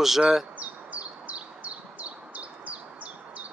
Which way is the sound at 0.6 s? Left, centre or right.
Right.